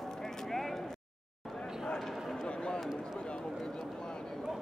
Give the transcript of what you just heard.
Jump the line. Don't respect them over there. Jump the line.